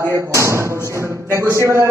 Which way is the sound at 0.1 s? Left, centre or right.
Right.